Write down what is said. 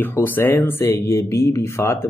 हुसैन से ये बीबी फातिमा।